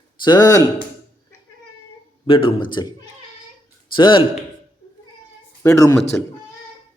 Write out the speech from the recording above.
चल बेडरूममध्ये चल, चल बेडरूममध्ये चल.